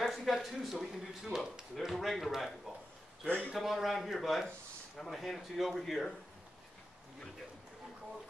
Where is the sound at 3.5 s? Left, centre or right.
Centre.